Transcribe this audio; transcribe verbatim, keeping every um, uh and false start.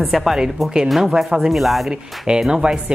Esse aparelho, porque ele não vai fazer milagre, é, não vai ser